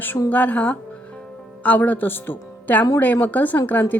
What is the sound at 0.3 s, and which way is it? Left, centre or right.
Speech, left.